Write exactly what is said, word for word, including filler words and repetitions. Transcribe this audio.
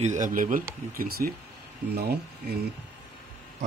Is available, you can see now in.